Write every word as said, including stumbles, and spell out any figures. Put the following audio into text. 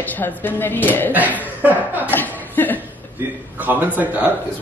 Husband that he is. The comments like that is